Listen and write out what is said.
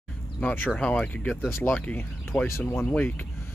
Not sure how I could get this lucky twice in 1 week.